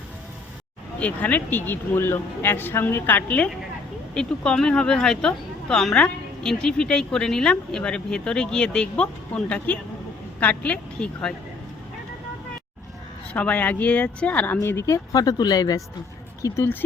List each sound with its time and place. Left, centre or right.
0.9 s speech: centre
4.1 s speech: centre
13.3 s speech: centre; by 15.8 s left
16.4 s speech: left